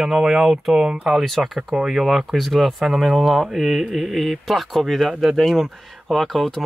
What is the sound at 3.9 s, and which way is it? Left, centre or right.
Speech, centre.